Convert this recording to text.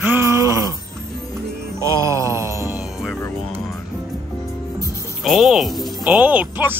Oh, everyone. Oh, plus.